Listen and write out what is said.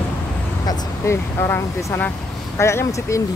Orang di sana kayaknya masjid India.